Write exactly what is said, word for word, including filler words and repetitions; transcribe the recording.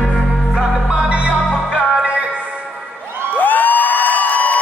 Got the body of a goddess.